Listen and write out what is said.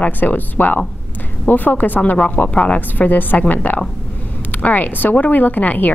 As well. We'll focus on the Rockwell products for this segment though. All right, so what are we looking at here?